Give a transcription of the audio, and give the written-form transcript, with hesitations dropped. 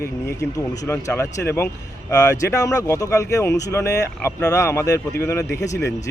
নিয়ে কিন্তু অনুশীলন চালাচ্ছেন এবং যেটা আমরা গতকালকে অনুশীলনে আপনারা আমাদের প্রতিবেদনে দেখেছিলেন যে।